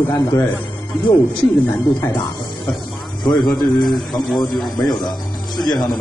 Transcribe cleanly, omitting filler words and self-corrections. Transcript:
杆子。对。哟，这个难度太大了。所以说这是全国就没有的，世界上都。